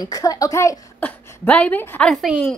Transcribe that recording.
Cut, okay? Baby, I done seen.